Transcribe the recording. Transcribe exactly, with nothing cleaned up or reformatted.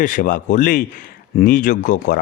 সেবা করলেই নিযোগ্য করা।